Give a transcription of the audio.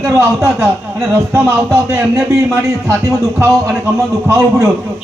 કરવા આવતા હતા અને રસ્તામાં આવતા આવતા એમને બી મારી છાતીમાં દુખાવો અને કમર દુખાવો ઉપડ્યો.